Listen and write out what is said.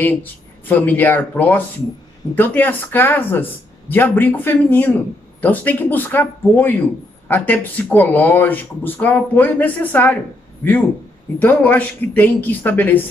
Familiar próximo. Então tem as casas de abrigo feminino. Então você tem que buscar apoio, até psicológico, buscar o apoio necessário, viu? Então eu acho que tem que estabelecer.